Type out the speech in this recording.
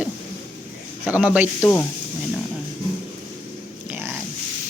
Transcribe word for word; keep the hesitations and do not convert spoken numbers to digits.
Saka mabait to. Ayan, oh. Yan.